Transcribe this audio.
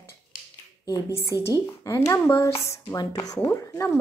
A, B, C, D and numbers 1 to 4 numbers.